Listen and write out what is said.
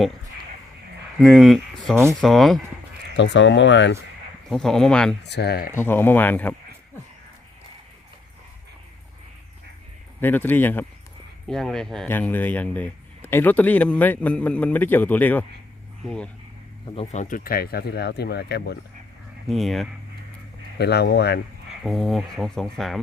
122 22เมื่อวาน 22เอาเมื่อวาน ใช่ 22เอาเมื่อวานครับ ได้ลอตเตอรี่ยังครับ ยังเลยฮะ ยังเลยยังเลย ไอ้ลอตเตอรี่นะมันไม่ได้เกี่ยวกับตัวเลขหรอ นี่ไง22จุดไข่คราวที่แล้วที่มาแก้บน นี่ฮะ ไปเล่าเมื่อวาน โอ้223